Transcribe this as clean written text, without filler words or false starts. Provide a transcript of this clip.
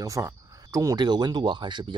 缝。中午这个温度啊还是比较。